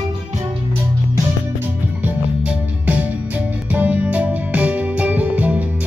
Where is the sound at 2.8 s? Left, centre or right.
Right.